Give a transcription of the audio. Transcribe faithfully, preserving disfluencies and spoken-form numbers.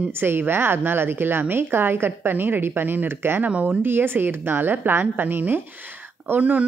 செய்வேன். அதனால் அதுக்கு எல்லாமே காய் கட் பண்ணி ரெடி பண்ணின்னு இருக்கேன். நம்ம ஒண்டியாக செய்கிறதுனால பிளான் பண்ணின்னு ஒன்று ஒன்று.